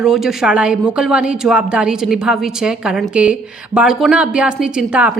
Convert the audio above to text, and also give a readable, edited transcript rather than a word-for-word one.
રોજ શાળાએ મોકલવાની જવાબદારી જ નિભાવવી છે, કારણ કે બાળકોના અભ્યાસની ચિંતા આપણી.